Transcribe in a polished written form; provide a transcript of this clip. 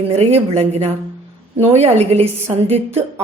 நிறைய விளங்கினார். நோயாளிகளை சந்தித்து.